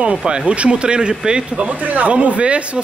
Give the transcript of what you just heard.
Vamos, pai. Último treino de peito. Vamos treinar. Vamos ver se